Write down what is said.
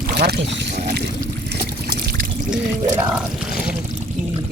আবার খাইছিস? বেড়া, কি?